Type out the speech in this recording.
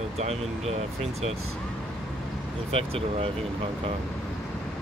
Diamond Princess infected arriving in Hong Kong.